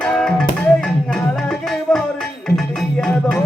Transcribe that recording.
அழகு பொருந்தியதோ.